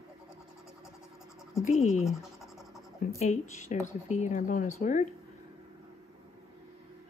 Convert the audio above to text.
V and H. There's a V in our bonus word.